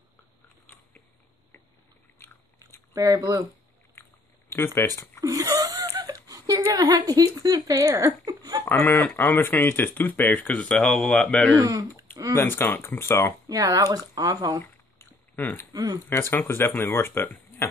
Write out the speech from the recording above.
Berry blue. Toothpaste. You're going to have to eat the pear. I'm just going to eat this toothpaste because it's a hell of a lot better than skunk. So. Yeah, that was awful. Yeah, skunk was definitely the worst, but yeah.